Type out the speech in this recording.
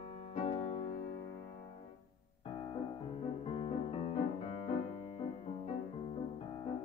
(no speech)